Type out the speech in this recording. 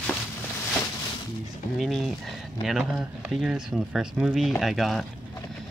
These mini Nanoha figures from the first movie I got.